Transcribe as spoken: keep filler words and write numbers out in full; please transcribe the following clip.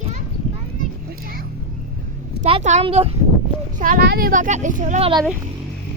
Gel tamam dur. Şöyle abi bak, şöyle bana bir.